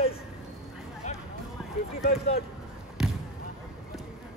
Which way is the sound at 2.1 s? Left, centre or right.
Left.